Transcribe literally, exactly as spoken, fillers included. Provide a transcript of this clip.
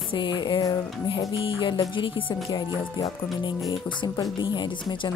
से हैवी या लग्जरी किस्म के आइडियाज़ भी आपको मिलेंगे, कुछ सिंपल भी हैं जिसमें चंद।